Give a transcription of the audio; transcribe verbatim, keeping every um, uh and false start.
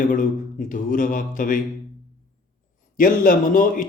ದೂರವಾಗ್ತವೆ. ಎಲ್ಲ ಮನೋ.